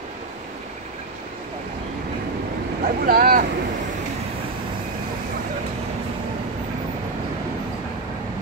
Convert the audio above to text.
来不来？